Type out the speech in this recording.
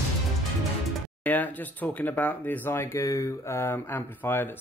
Yeah, just talking about the Xiegu amplifier that